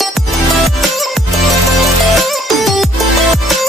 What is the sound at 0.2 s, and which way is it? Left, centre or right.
Music, centre.